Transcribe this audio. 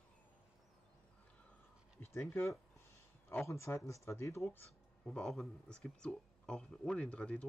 Ich denke, auch in Zeiten des 3D-Drucks, aber auch es gibt so, auch ohne den 3D-Druck,